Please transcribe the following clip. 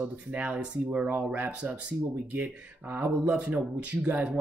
The finale, see where it all wraps up, see what we get. I would love to know what you guys want.